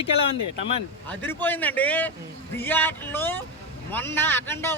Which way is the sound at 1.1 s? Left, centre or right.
Centre.